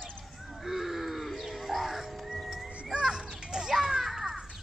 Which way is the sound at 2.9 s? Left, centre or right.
Right.